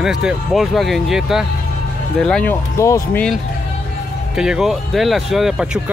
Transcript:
En este Volkswagen Jetta del año 2000 que llegó de la ciudad de Pachuca.